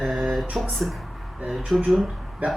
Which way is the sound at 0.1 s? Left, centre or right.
Centre.